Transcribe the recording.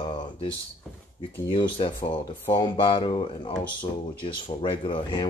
This you can use that for the foam bottle and also just for regular hand.